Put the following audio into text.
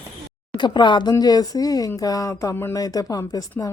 ఇంకా ప్రార్థన చేసి ఇంకా తమ్ముడిని అయితే పంపిస్తున్నాం.